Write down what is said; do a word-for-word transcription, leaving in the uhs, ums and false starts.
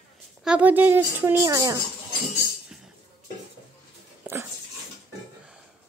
पापा मुझे अच्छू नहीं आया।